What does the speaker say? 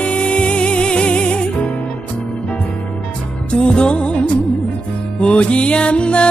Tudom, hogy ilyen nem.